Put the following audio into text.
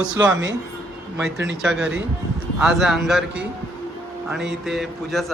पोचलो आम्ही मैत्रिणीच्या घरी. आज आहे अंगारकी आणि इथे पूजा.